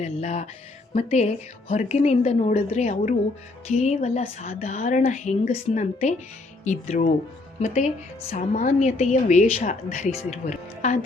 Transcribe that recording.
ಮತ್ತು ಹೊರಗಿನಿಂದ ನೋಡಿದ್ರೆ ಅವರು ಕೇವಲ ಸಾಧಾರಣ ಹೆಂಗಸಿನಂತೆ ಇದ್ದರು ಮತ್ತು ಸಾಮಾನ್ಯತೆಯ ವೇಷ ಧರಿಸಿರುವರು.